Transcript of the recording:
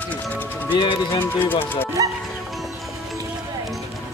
बिहे यादिसें 2 वर्ष।